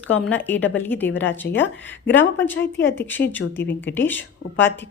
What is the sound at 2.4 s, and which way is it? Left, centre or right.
Speech, centre.